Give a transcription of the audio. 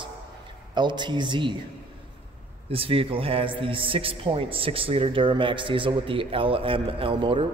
LTZ. This vehicle has the 6.6 liter Duramax diesel with the LML motor.